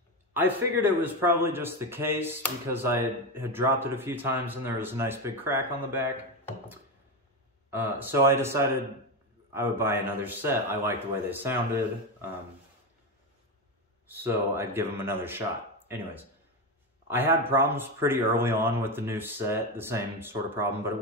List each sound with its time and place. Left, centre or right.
0.3 s speech: centre
7.7 s speech: centre
14.0 s speech: centre
17.1 s speech: centre